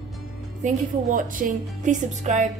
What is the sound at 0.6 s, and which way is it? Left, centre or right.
Speech, right.